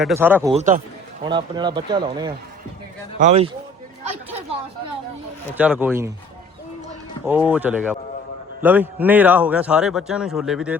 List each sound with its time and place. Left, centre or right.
0.0 s speech: centre
0.5 s a man's voice: right
5.5 s speech: centre
7.3 s speech: centre